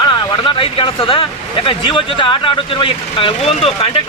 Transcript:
ಒಡನಾಟ ಐತಿ ಕಾಣಿಸ್ತದ. ಯಾಕಂದ್ರೆ ಜೀವ ಜೊತೆ ಆಟ ಆಡುತ್ತಿರುವ ಈ ಒಂದು ಕಾಂಟ್ರಾಕ್ಟ್.